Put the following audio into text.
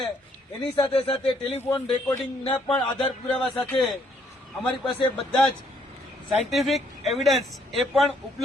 એની સાથે સાથે ટેલિફોન રેકોર્ડિંગના પણ આધાર પુરાવા સાથે અમારી પાસે બધા જ સાયન્ટિફિક એવિડન્સ એ પણ ઉપલબ્ધ.